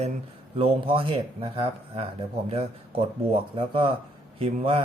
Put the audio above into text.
เป็นโรงเพาะเห็ดนะครับเดี๋ยวผมจะกดบวกแล้วก็พิมพ์ว่า